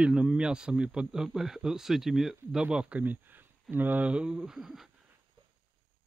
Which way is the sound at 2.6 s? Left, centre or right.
Right.